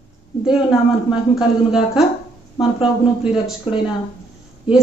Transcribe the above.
దేవుని నామానికి మహిమ కలుగును గాక. మన ప్రభును ప్రియరక్షకుడైన.